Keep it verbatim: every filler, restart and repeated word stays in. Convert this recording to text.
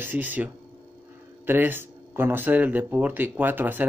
Ejercicio. Tres. Conocer el deporte. Y cuatro. Hacer